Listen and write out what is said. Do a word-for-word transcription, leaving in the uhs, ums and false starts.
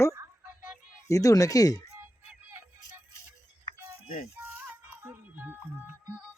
ইঁদুর নাকি?